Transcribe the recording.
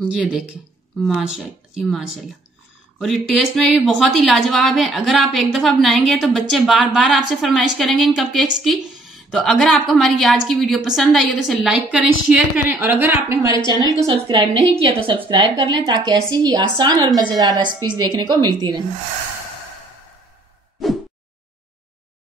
ये देखें माशाल्लाह जी माशाल्लाह। और ये टेस्ट में भी बहुत ही लाजवाब है। अगर आप एक दफ़ा बनाएंगे तो बच्चे बार बार आपसे फरमाइश करेंगे इन कपकेक्स की। तो अगर आपको हमारी आज की वीडियो पसंद आई है तो इसे लाइक करें, शेयर करें और अगर आपने हमारे चैनल को सब्सक्राइब नहीं किया तो सब्सक्राइब कर लें ताकि ऐसी ही आसान और मज़ेदार रेसिपीज देखने को मिलती रहें।